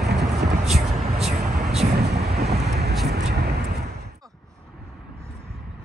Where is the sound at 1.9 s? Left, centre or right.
Right.